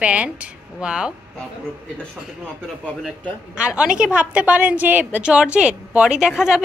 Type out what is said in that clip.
Pant, wow. তারপর এটার সাথে আপনারা পাবেন একটা। আর অনেকে ভাবতে পারেন যে জর্জেট বডি দেখা যাবে।